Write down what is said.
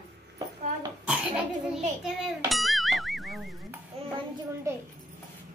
కాదు, మంచిగా ఉంటాయి.